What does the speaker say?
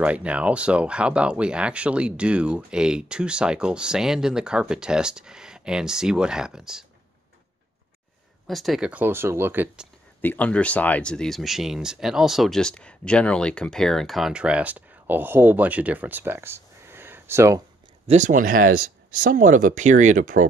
Right now, so how about we actually do a 2-cycle sand in the carpet test and see what happens. Let's take a closer look at the undersides of these machines and also just generally compare and contrast a whole bunch of different specs. So this one has somewhat of a period appropriate